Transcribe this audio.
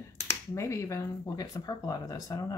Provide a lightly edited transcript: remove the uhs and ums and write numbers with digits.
Maybe even we'll get some purple out of this. I don't know.